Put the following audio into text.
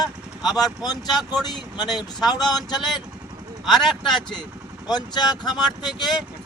আবার পঞ্চাকড়ি মানে সাউরা অঞ্চলের আর একটা আছে পঞ্চা খামার থেকে।